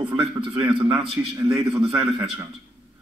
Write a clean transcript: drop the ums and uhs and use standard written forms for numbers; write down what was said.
Overleg met de Verenigde Naties en leden van de Veiligheidsraad.